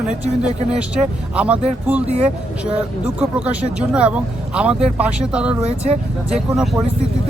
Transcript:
নেতৃবৃন্দ এখানে এসছে আমাদের ফুল দিয়ে দুঃখ প্রকাশের জন্য এবং আমাদের পাশে তারা রয়েছে যে কোনো পরিস্থিতিতে।